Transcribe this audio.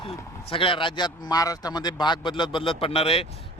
सगळ्या राज्यात महाराष्ट्रामध्ये भाग बदलत बदलत पडणार आहे.